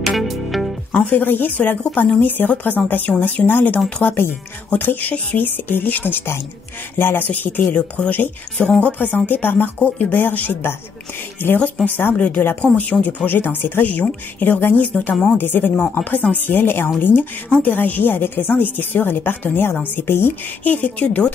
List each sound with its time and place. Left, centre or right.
0.0 s music: centre
0.9 s a woman's voice: left
8.9 s a woman's voice: left
15.3 s speech: left
16.4 s a woman's voice: left
20.6 s speech: left